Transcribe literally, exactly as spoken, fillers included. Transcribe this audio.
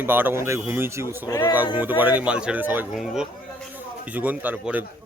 বারোটার মধ্যে ঘুমিয়েছি, উৎসব তাও ঘুমোতে পারেনি, মাল ছেড়ে সবাই ঘুমবো কিছুক্ষণ, তারপরে।